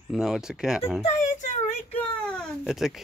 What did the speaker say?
No, it's a cat, huh? It's a raccoon. It's a